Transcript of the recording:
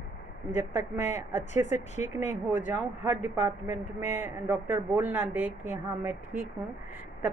जब तक मैं अच्छे से ठीक नहीं हो जाऊं, हर डिपार्टमेंट में डॉक्टर बोल ना दे कि हाँ मैं ठीक हूँ, तब।